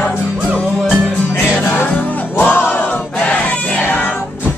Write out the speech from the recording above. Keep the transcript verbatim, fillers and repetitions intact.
And I won't back down.